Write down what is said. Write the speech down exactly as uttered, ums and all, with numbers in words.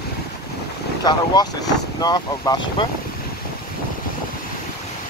Cattle Wash is north of Bathsheba.